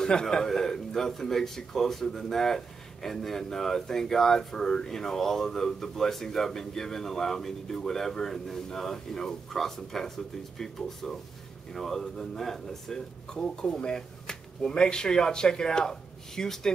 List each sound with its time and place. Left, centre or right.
0.0 s speech: centre